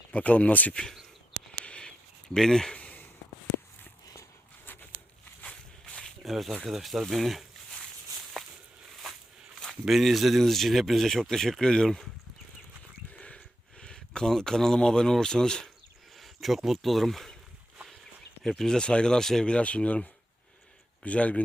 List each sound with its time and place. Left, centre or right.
0.1 s speech: left
1.6 s a sound: left
2.3 s speech: centre
2.7 s a sound: left
4.6 s a sound: left
5.4 s walk: left
6.2 s speech: centre
8.4 s walk: centre
9.8 s speech: centre
13.2 s a sound: centre
16.1 s speech: centre
18.4 s speech: centre
19.5 s speech: left